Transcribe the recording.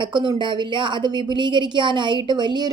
നടക്കുന്നുണ്ടാവില്ല. അത് വിപുലീകരിക്കാനായിട്ട് വലിയൊരു.